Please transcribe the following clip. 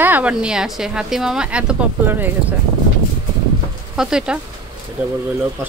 আবার নিয়ে আসে। হাতি মামা এত পপুলার হয়ে গেছে। কত এটা? এটা পড়বে হলো।